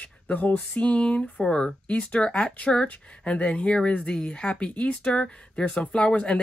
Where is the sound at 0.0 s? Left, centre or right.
Left.